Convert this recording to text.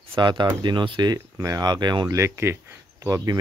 7-8 दिनों से मैं आ गया हूँ लेके। तो अभी।